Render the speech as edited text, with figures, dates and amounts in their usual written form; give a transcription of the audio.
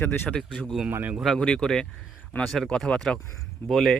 সাথে কিছু মানে ঘোরাঘুরি করে ওনার সাথে কথাবার্তা বলে।